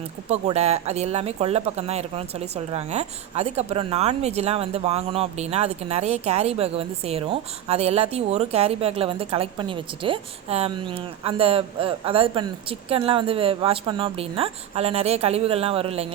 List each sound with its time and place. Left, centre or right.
0.3 s speech: right